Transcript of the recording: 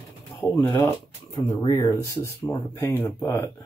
Holding it up from the rear, this is more of a pain in the butt.